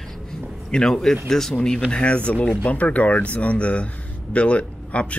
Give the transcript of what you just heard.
You know, this one even has the little bumper guards on the billet option.